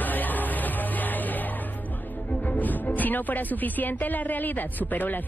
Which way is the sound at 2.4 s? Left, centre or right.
Left.